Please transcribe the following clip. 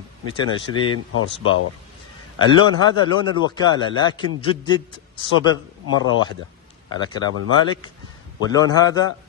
220 horse power. اللون هذا لون الوكالة، لكن جدد صبغ مرة واحدة على كلام المالك. واللون هذا.